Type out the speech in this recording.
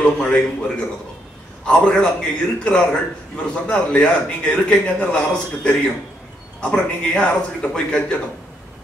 மழையும் வருகிறதோ அவர்கள் அங்கே இருக்கிறார்கள். இவர் சொன்னார் இல்லையா, நீங்க இருக்கீங்கிறது அரசுக்கு தெரியும், அப்புறம் நீங்க ஏன் அரசுகிட்ட போய் கெஞ்சணும்?